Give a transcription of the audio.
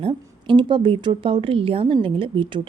ഇനിയിപ്പോൾ beetroot powder ഇല്ലയെന്നുണ്ടെങ്കിൽ beetroot.